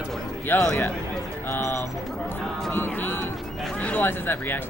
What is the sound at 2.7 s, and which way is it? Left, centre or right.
Speech, left.